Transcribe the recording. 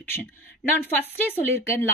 நான் ஃபர்ஸ்டே சொல்லியிருக்கேன்.